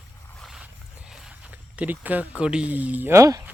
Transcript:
கத்திரிக்காய் கொடி. ஆ.